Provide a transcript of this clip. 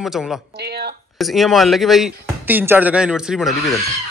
मचाऊंगा। ये मान ले कि भाई 3-4 जगह एनिवर्सरी बना ली।